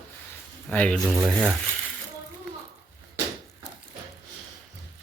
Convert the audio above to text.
આવી ડુંગળી છે.